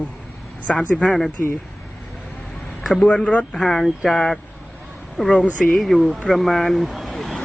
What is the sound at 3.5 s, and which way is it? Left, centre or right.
Speech, centre.